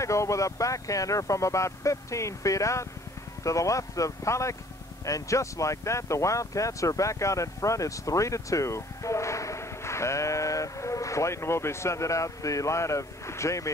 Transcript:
With a backhander from about 15 feet out to the left of Pollock. And just like that, the Wildcats are back out in front. It's 3-2. And Clayton will be sending out the line of Jamie.